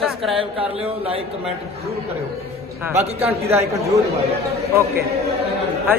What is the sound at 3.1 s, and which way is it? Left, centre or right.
Speech, right.